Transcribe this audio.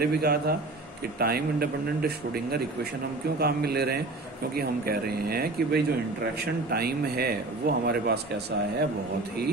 भी कहा था कि time independent Schrodinger equation हम क्यों काम में ले रहे हैं, क्योंकि हम कह रहे हैं कि भाई जो इंटरेक्शन टाइम है वो हमारे पास कैसा है, बहुत ही।